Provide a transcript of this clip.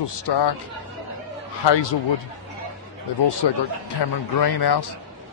Starc, Hazlewood. They've also got Cameron Green out.